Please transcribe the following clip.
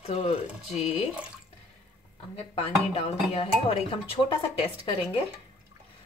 तो जी हमने पानी डाल दिया है और एक हम छोटा सा टेस्ट करेंगे।